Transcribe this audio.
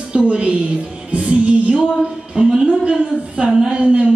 Историей, с ее многонациональным.